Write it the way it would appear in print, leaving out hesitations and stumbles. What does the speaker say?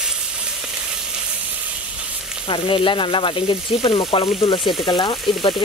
பாருங்கள், எல்லாம் நல்லா வதங்கிடுச்சு. இப்போ நம்ம குழம்பு தூளை சேர்த்துக்கலாம். இது பார்த்திங்கன்னா.